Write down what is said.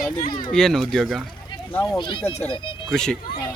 ಏನು ಉದ್ಯೋಗ? ನಾವು ಅಗ್ರಿಕಲ್ಚರೇ. ಕೃಷಿ.